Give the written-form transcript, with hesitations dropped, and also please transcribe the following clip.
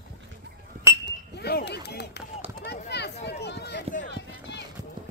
Go, Ricky. Run fast, Ricky, run.